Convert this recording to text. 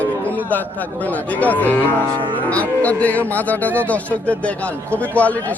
কোনো দাগ থাকবে না, ঠিক আছে? আটটা দেখে মাজাটা তো দর্শকদের দেখান, খুবই কোয়ালিটি।